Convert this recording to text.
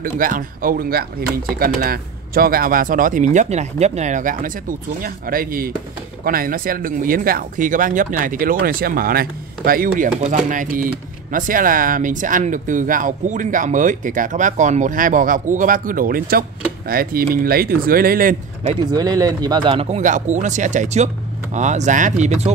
Đựng gạo này, âu đựng gạo thì mình chỉ cần là cho gạo vào, sau đó thì mình nhấp như này, nhấp như này là gạo nó sẽ tụt xuống nhá. Ở đây thì con này nó sẽ đựng một yến gạo, khi các bác nhấp như này thì cái lỗ này sẽ mở này. Và ưu điểm của dòng này thì nó sẽ là mình sẽ ăn được từ gạo cũ đến gạo mới, kể cả các bác còn một hai bò gạo cũ các bác cứ đổ lên chốc. Đấy thì mình lấy từ dưới lấy lên, lấy từ dưới lấy lên thì bao giờ nó cũng gạo cũ nó sẽ chảy trước. Đó, giá thì bên shop.